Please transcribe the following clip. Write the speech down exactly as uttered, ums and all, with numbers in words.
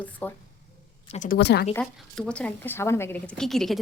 আচ্ছা, দু বছর আগেকার দু বছর আগেকার সাবান ব্যাগে রেখেছে। কি কি রেখেছে?